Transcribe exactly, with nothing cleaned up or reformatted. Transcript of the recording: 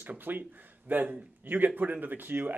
Complete, then you get put into the queue.